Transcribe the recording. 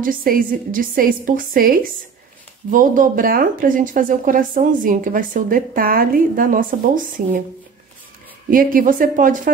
De 6 por 6. Vou dobrar pra gente fazer o coraçãozinho, que vai ser o detalhe da nossa bolsinha. E aqui você pode